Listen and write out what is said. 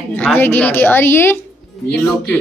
अच्छा गिलकी। और ये? लौकी।